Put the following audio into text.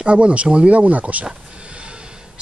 Ah, bueno, se me olvidaba una cosa.